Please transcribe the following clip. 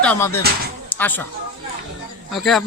এটা আমাদের আশা। ওকে।